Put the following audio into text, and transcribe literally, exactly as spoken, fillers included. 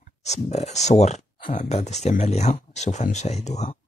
الصور بعد استعمالها سوف نشاهدها.